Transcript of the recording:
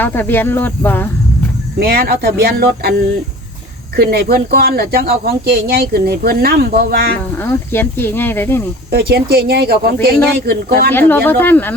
เอาทะเบียนรถบ่ แม่นเอาทะเบียนรถอันขึ้นให้เพิ่นก่อนแล้วจังเอาของเจใหญ่ขึ้นให้เพิ่นนำเพราะว่า บ่เอาเขียนจีง่ายเลยดินี่ เออเขียนเจใหญ่กับของเจใหญ่ขึ้นก่อน ทะเบียนรถบ่ท่านอัน